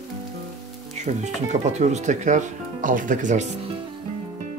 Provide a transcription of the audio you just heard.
Şöyle üstünü kapatıyoruz tekrar. Altı da kızarsın.